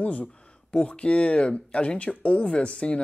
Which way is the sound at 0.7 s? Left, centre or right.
Left.